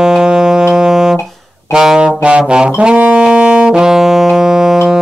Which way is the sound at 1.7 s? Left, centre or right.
Centre.